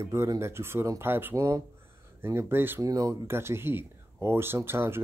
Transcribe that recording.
Building that you feel them pipes warm in your basement, you know, you got your heat. Or sometimes you